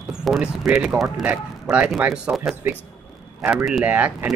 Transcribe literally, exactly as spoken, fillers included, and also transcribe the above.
The phone is really got lag, but I think Microsoft has fixed every lag and.